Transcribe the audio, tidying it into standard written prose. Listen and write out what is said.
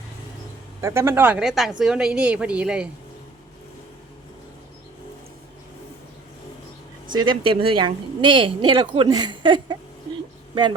ตั้งแต่มันอ่อนก็ได้ตั้งชื่อมันว่าอีนี่พอดีเลย ชื่อเต็มๆ ชื่อหยัง นี่ เนรคุณ แม่น